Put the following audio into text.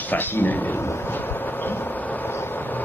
Fascina el mundo.